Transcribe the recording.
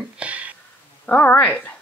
All right.